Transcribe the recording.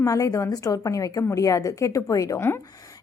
மேலே இதை வந்து ஸ்டோர் பண்ணி வைக்க முடியாது, கெட்டு போயிடும்.